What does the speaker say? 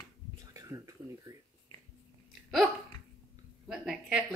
It's like 120 grit. Oh, letting that cat.